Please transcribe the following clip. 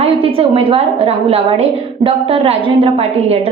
महायुतीचे उमेदवार राहुल आवाडे, डॉक्टर राजेंद्र पाटील.